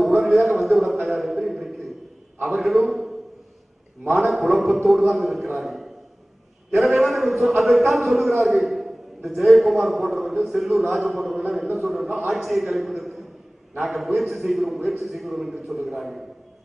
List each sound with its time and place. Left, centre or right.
0.0 s a man's voice: centre
7.0 s a man's voice: centre